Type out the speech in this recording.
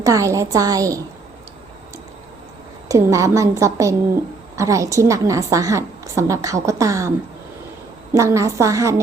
กายและใจ ถึงแม้มันจะเป็นอะไรที่หนักหนาสาหัสสำหรับเขาก็ตาม หนักหนาสาหัสใน